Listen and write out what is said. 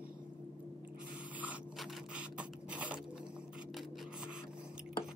(no speech)